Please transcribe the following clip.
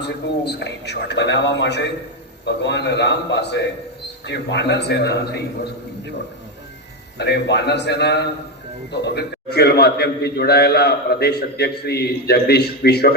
સેતુ બનાવવા માટે ભગવાન રામ પાસે જે વાનર સેના હતી અને વાનર સેના તો અગત્ય વર્ચ્યુઅલ માધ્યમથી જોડાયેલા પ્રદેશ અધ્યક્ષ શ્રી જગદીશ વિશ્વ.